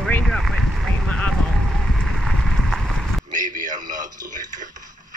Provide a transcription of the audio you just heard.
Raindrop went right in my eyeball. Maybe I'm not the liquor.